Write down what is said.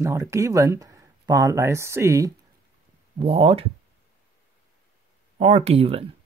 Not given, but let's see what are given.